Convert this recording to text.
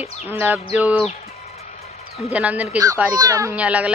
अब जो जन्मदिन के जो कार्यक्रम हुइयाँ अलग-अलग।